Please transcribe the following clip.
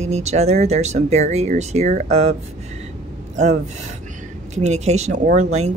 each other. There's some barriers here of communication or language.